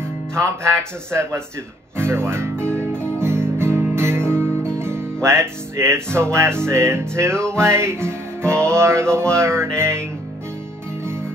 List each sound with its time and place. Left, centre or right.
0.0 s speech: right
2.0 s guitar: right
6.1 s music: right